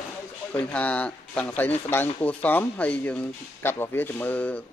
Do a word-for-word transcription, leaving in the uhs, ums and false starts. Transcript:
ឃើញថាស័ង្កសីនេះស្ដើងគួរសមហើយយើងកាត់របស់វាចាំមើល។